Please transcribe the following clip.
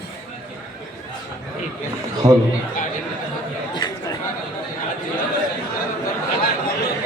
Hello.